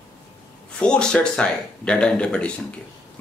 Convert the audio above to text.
4 sets आए data interpretation के।